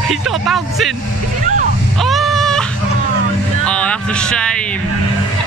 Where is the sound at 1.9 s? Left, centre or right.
Centre.